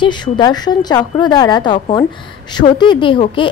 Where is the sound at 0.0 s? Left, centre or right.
Centre.